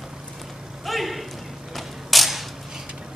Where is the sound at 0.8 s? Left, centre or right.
Centre.